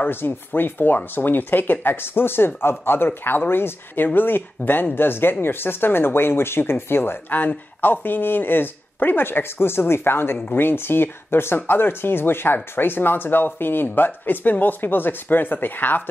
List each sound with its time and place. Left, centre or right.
0.0 s speech: left
7.2 s speech: left